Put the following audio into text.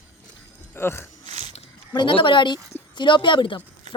നമ്മുടെ ഇന്നത്തെ പരിപാടി സിലോപ്പിയ പിടുത്തം.